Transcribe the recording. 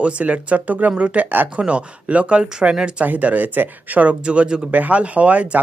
ও সিলেট চট্টগ্রাম রুটে এখনও লোকাল ট্রেনের চাহিদা রয়েছে। সড়ক যোগাযোগ বেহাল হওয়ায়।